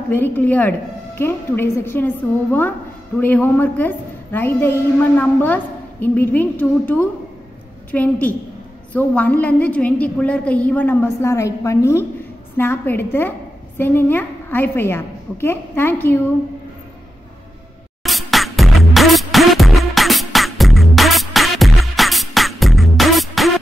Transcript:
Very cleared. Okay, today's section is over. Today homework is write the even numbers in between 2 to 20. So 1லேருந்து 20க்குள்ளே இருக்க even நம்பர்ஸ்லாம் right பண்ணி snap எடுத்து send in iFi app. Okay, thank you.